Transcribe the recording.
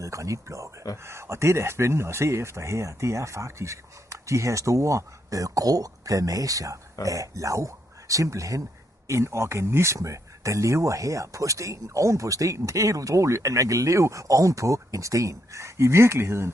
Granitblokke. Ja. Og det, der er spændende at se efter her, det er faktisk de her store grå plamager af lav. Simpelthen en organisme, der lever her på stenen, oven på stenen. Det er helt utroligt, at man kan leve oven på en sten. I virkeligheden,